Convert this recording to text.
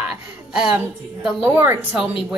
The Lord told me what